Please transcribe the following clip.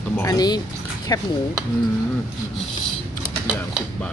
สมอง อันนี้แคบหมู อย่าง10 บาท